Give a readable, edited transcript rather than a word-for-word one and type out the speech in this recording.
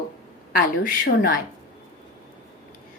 আলস্য নয়।